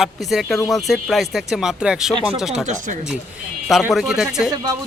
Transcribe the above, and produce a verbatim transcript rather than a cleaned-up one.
আট পিসের একটা রুমাল সেট, প্রাইস থাকছে মাত্র একশো পঞ্চাশ টাকা। জি, তারপরে কি থাকছে? বাবু।